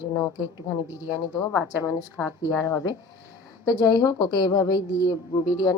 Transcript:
জন্য ওকে একটুখানি বিরিয়ানি দেবো, বাচ্চা মানুষ খা কী আর হবে। তো যাই হোক, ওকে এভাবেই দিয়ে বিরিয়ানি।